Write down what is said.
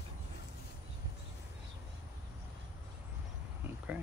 Okay.